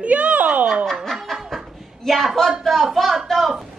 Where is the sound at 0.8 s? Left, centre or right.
Centre.